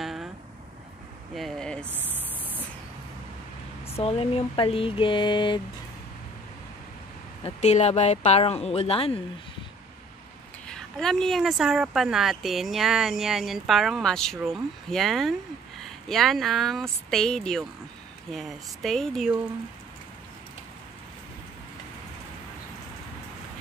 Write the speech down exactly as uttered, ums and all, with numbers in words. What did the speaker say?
Yes. Solemn yung paligid. At tila ba parang uulan. Alam niyo yung nasa harapan natin. Yan, yan, yan. Parang mushroom. Yan. Yan ang stadium. Yes, stadium.